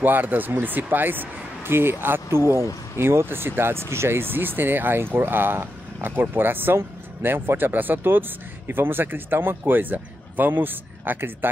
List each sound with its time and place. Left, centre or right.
0.0 s speech: right